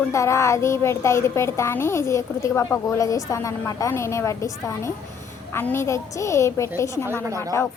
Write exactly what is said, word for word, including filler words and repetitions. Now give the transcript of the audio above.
ఉంటారా, అది పెడతా ఇది పెడతా అని కృతిక పాప గోల చేస్తుంది అనమాట. నేనే వడ్డిస్తా అని అన్నీ తెచ్చి పెట్టేసినాం అనమాట.